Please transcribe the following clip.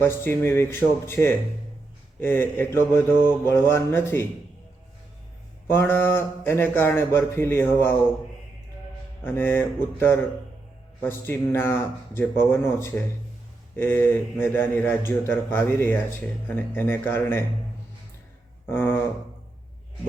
પશ્ચિમી વિક્ષોભ છે એ એટલો બધો બળવાન નથી, પણ એને કારણે બર્ફીલી હવાઓ અને ઉત્તર પશ્ચિમના જે પવનો છે એ મેદાની રાજ્યો તરફ આવી રહ્યા છે અને એને કારણે.